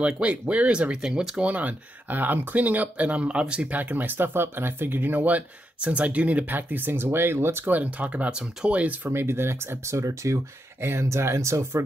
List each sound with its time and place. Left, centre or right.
0.2 s speech: right
3.7 s speech: right
7.7 s speech: right
9.1 s speech: right